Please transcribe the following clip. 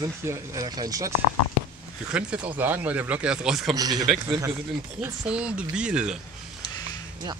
Wir sind hier in einer kleinen Stadt. Wir können es jetzt auch sagen, weil der Vlog erst rauskommt, wenn wir hier weg sind. Wir sind in Profondeville. Ja.